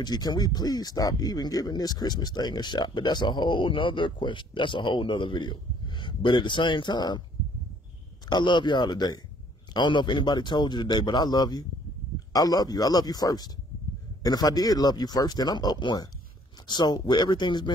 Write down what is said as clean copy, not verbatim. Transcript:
Can we please stop even giving this Christmas thing a shot? But that's a whole nother question. That's a whole nother video. But at the same time, I love y'all today. I don't know if anybody told you today, but I love you. I love you. I love you first. And if I did love you first, then I'm up one. So with everything that's been